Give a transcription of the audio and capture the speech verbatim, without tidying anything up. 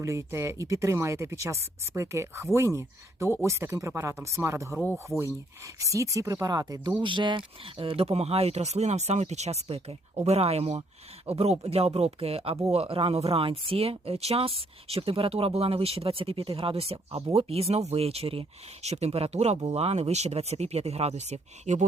І підтримаєте під час спеки хвойні, то ось таким препаратом Smart Grow хвойні. Всі ці препарати дуже допомагають рослинам саме під час спеки. Обираємо для обробки або рано вранці час, щоб температура була не вище двадцяти п'яти градусів, або пізно ввечері, щоб температура була не вище двадцяти п'яти градусів. І